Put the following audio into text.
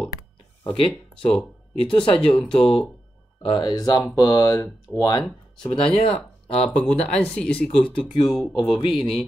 Okay, so itu saja untuk example 1. Sebenarnya penggunaan C is equal to Q over V ini.